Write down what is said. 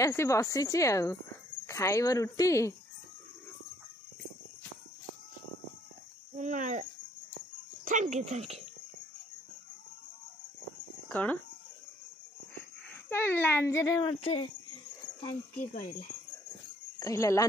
ଆସି ବସିଛି ଆଉ ଖାଇବ ରୁଟି। Thank you, thank you. କ'ଣ? ଲାଞ୍ଜରେ ମତେ thank you କହିଲେ। କହିଲା।